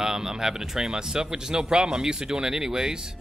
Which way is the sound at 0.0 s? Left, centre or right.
Centre.